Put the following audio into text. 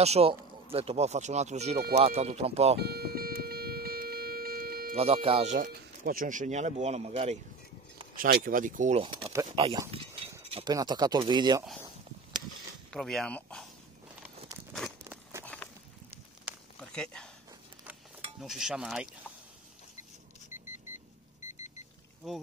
Adesso ho detto, boh, faccio un altro giro qua, tanto tra un po' vado a casa. Qua c'è un segnale buono, magari sai che va di culo. Aia, appena attaccato il video, proviamo, perché non si sa mai.